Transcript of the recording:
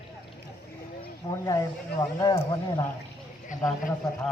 บุญใหญ่บุญหลวงเน่อวันนี้นะ บรรดาคณะศรัทธา